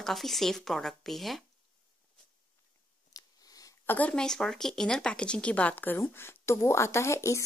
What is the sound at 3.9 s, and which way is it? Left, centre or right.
Speech, left.